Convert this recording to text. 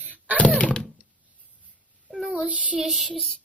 А! Ну, от ще щось.